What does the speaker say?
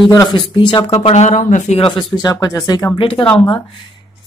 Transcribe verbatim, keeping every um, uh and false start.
Figure of speech आपका पढ़ा रहा हूँ मैं। Figure of speech आपका जैसे ही कंप्लीट कराऊंगा।